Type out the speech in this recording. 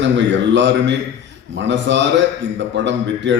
நம்ம எல்லாருமே மனசார இந்த படம் வெற்றி.